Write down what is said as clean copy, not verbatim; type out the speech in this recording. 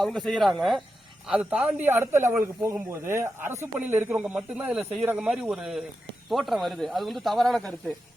அவங்க செய்யறாங்க. அதை தாண்டி அடுத்த லெவலுக்கு போகும்போது அரசு பணியில் இருக்கிறவங்க மட்டும்தான் இதுல செய்யறாங்க மாதிரி ஒரு தோற்றம் வருது. அது வந்து தவறான கருத்து.